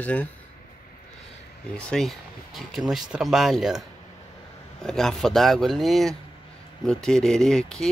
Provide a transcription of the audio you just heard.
Né? É isso aí, aqui que nós trabalha. A garrafa d'água ali, meu tererê aqui.